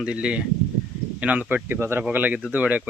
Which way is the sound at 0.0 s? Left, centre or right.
Centre.